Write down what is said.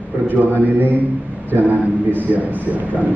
Perjuangan ini jangan disia-siakan.